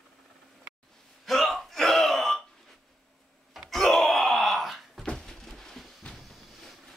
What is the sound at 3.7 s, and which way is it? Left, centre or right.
Wail, centre.